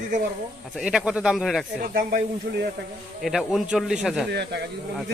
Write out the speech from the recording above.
দিতে পারবো। আচ্ছা, এটা কত দাম ধরে রাখছেন? এটার দাম ভাই 39,000 টাকা। এটা 39,000। 39,000 টাকা যদি।